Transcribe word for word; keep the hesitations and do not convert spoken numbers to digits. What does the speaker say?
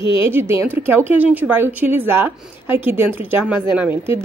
Rede dentro, que é o que a gente vai utilizar aqui dentro de armazenamento.